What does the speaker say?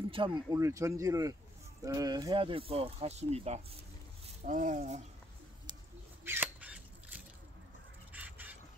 한참 오늘 전지를 해야 될 것 같습니다.